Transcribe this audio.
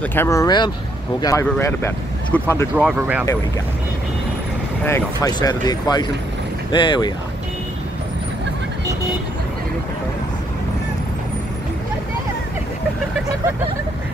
The camera around, we'll go favourite roundabout. It's good fun to drive around. There we go. Hang on, face out of the equation. There we are.